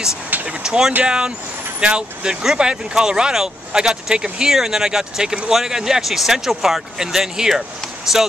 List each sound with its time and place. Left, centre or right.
0.5 s speech: centre